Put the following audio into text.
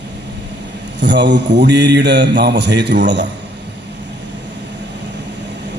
സഖാവ് കോടിയേരിയുടെ നാമധേയത്തിലുള്ളതാണ്.